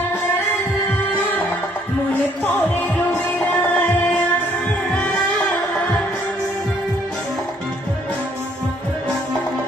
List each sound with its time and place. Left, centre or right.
2.4 s music: centre